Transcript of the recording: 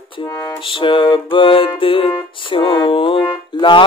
शब्द स्यों।